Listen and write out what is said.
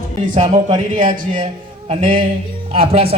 સામો કરી રહ્યા છીએ અને આપણા.